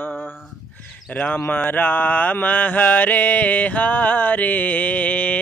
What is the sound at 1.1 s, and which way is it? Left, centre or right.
Speech, left.